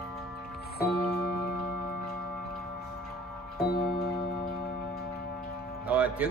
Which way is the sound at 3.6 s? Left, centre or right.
Left.